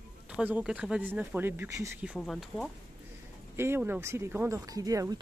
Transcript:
3,99 € pour les buxus qui font 23. Et on a aussi les grandes orchidées à 8